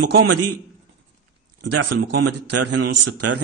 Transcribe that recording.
المقاومة دي ضعف المقاومة دي، التيار هنا نص التيار.